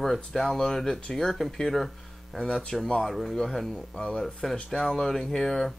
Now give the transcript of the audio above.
It's downloaded it to your computer, and that's your mod. We're going to go ahead and let it finish downloading here.